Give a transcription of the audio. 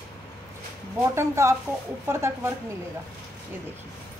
Bottom का आपको ऊपर तक वर्क मिलेगा। ये देखिए।